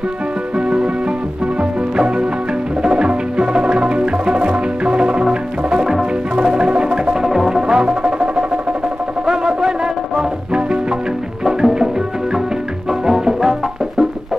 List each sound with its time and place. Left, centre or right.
0.6 s music: right
7.2 s music: centre
7.6 s music: right
11.4 s music: centre
13.0 s music: centre